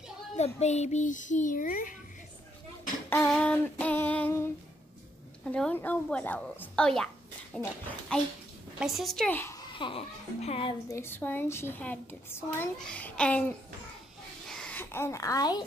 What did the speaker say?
The baby here. And I don't know what else. Oh yeah, I know. My sister have this one. She had this one, and I.